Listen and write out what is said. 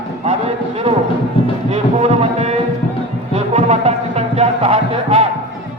हवेत 0. एकूण मतांची संख्या 608.